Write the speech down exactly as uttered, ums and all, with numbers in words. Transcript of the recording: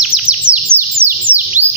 (no speech)